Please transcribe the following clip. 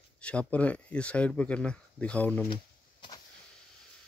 शापर इस साइड पे करना, दिखाओ नमी।